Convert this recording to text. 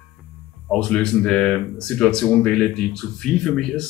Auslösende Situation wähle, die zu viel für mich ist.